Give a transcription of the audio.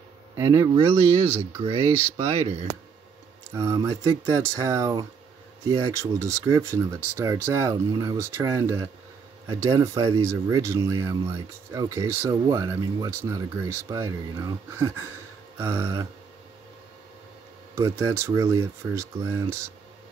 And it really is a gray spider. I think that's how the actual description of it starts out. And when I was trying to identify these originally, I'm like, okay, so what? I mean, what's not a gray spider, you know? But that's really at first glance.